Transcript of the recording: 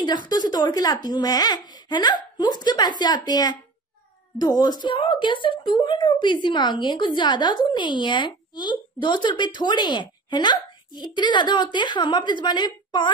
दरख्तों से तोड़ के लाती हूँ मैं, है ना, मुफ्त के पैसे आते हैं। दोस्त क्या हो गया, सिर्फ 200 रुपीज ही मांगे हैं, कुछ ज्यादा तो नहीं है। 200 रुपये थोड़े हैं, है ना, इतने ज्यादा होते हैं। हम अपने जमाने में 5